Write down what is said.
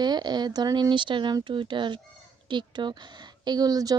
ধরেন Instagram, Twitter, TikTok এগুলো।